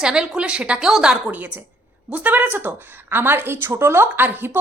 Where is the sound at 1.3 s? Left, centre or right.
Right.